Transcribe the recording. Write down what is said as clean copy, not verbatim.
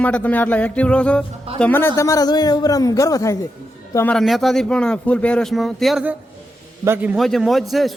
માટે તમે આટલા એક્ટિવ રહો છો તો મને તમારા જોઈને ઉપર આમ ગર્વ થાય છે. તો અમારા નેતાજી પણ ફૂલ પહેરવેશમાં તૈયાર છે. બાકી મોજે મોજ છે.